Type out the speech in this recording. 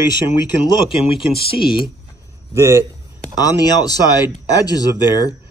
We can look and we can see that on the outside edges of there,